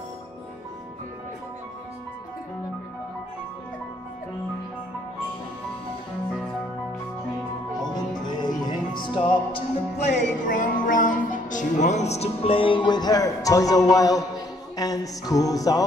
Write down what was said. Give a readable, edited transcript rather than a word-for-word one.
All the playing stopped in the playground round. She wants to play with her toys a while, and school's out.